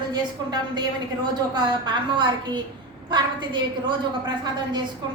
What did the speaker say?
చేసుకుంటాం. దేవునికి రోజు ఒక అమ్మవారికి, పార్వతీదేవికి రోజు ఒక ప్రసాదం చేసుకుంటాం.